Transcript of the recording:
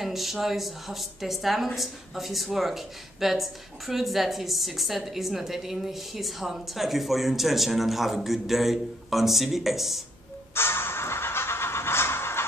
And shows of testaments of his work, but proves that his success is noted in his hometown. Thank you for your attention and have a good day on CBS.